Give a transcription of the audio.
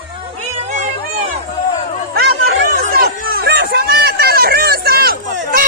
¡Mira, mira, mira! ¡Vamos, ruso! ¡Ruso, mátalo, ruso!